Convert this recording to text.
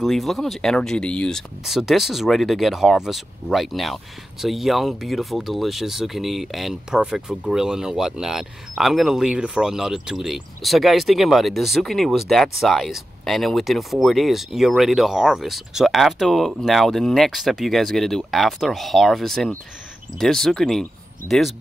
Leaf. Look how much energy they use. So this is ready to get harvest right now. It's a young, beautiful, delicious zucchini and perfect for grilling or whatnot. I'm gonna leave it for another 2 days. So guys, thinking about it, the zucchini was that size, and then within 4 days, you're ready to harvest. So after now, the next step you guys gotta do after harvesting this zucchini, this